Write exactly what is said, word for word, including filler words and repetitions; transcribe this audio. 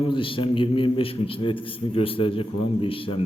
İşlem yirmi yirmi beş gün içinde etkisini gösterecek olan bir işlemdir.